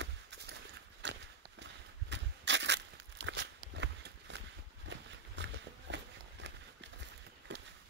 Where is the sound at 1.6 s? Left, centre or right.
Right.